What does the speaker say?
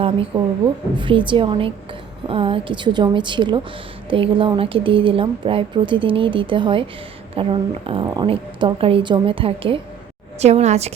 আমি করব। ফ্রিজে অনেক কিছু জমেছিল, তো এগুলো ওনাকে দিয়ে দিলাম। প্রায় প্রতিদিনই দিতে হয়, কারণ অনেক তরকারি জমে থাকে। যেমন আজকে।